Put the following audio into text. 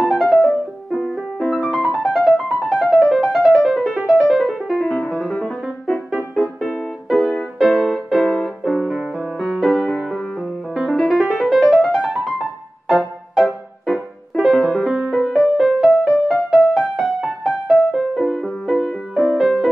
(no speech)